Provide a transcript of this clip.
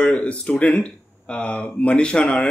Student Manisha Narayan.